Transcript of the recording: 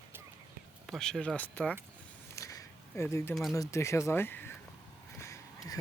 পাশের রাস্তা, এদিক দিয়ে মানুষ দেখে যায়।